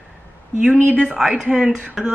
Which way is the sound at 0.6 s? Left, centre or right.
Right.